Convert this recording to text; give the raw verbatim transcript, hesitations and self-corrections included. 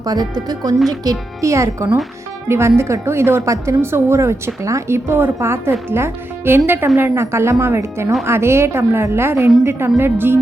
பதத்துக்கு கொஞ்சம் கெட்டியாக இருக்கணும். இப்படி வந்துக்கட்டும். இதை ஒரு பத்து நிமிஷம் ஊற வச்சுக்கலாம். இப்போ ஒரு பாத்திரத்தில் எந்த டம்ளர் நான் கடல மாவு எடுத்தேனோ அதே டம்ளரில் ரெண்டு டம்ளர் ஜீனி.